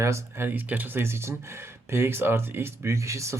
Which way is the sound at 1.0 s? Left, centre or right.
Right.